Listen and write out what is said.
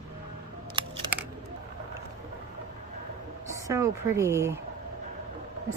So pretty.